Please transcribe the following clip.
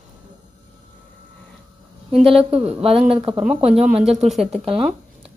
இந்தளவுக்கு வதங்கினதுக்கப்புறமா கொஞ்சமாக மஞ்சள் தூள் சேர்த்துக்கலாம்.